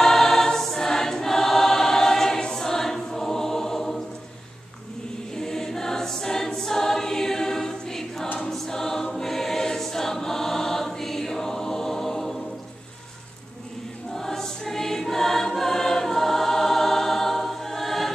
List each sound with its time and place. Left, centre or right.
0.0 s choir: centre
5.3 s choir: centre
14.1 s choir: centre